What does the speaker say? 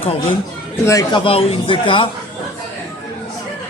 Tutaj kawał indyka.